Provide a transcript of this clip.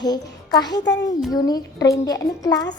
आहे. काहीतरी unique, trendy आणि क्लास.